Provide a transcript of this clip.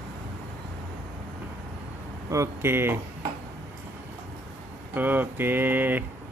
Okay. Okay.